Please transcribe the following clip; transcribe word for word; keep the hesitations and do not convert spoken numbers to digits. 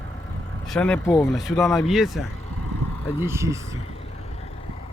Ще не повне. Сюди наб'ється, тоді чистю.